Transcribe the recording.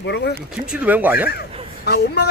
뭐라고요? 김치도 매운 거 아니야? 아, 엄마가.